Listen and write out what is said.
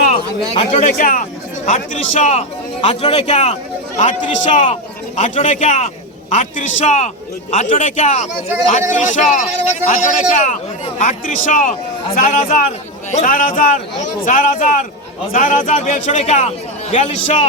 8 টাকা, 3800, 8 টাকা, 3800, 8 টাকা, 3800, 8 টাকা, 3800, 8 টাকা, 3800, 4000, 4000, 4000, 4000, 4200 টাকা, 4200।